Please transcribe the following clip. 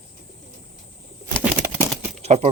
ছটপট।